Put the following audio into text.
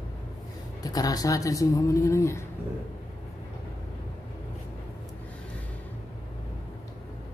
Teu karasa can si Muhammad nya.